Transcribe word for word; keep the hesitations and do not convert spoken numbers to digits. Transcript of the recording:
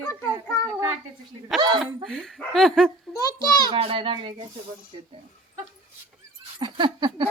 काट्याचं काढायला लागले की असं बघते ते.